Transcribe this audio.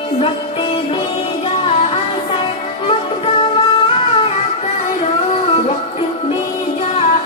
वक्त बेजा असर मत गवाया करो, वक्त बेजा।